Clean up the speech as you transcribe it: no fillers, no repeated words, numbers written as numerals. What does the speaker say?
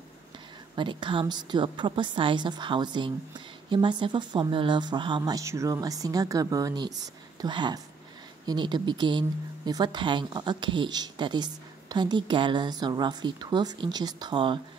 When it comes to a proper size of housing, you must have a formula for how much room a single gerbil needs to have. You need to begin with a tank or a cage that is 20 gallons or roughly 12 inches tall.